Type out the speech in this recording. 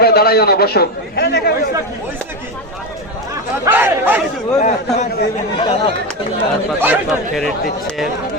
দাঁড়াইও না, বসো। পাতলার পক্ষে রেড দিচ্ছে।